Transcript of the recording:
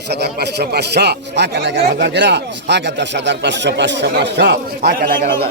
10,500 500 আকাল 11,000 গেরা আকাল 10,500 500 500 আকাল 11,000।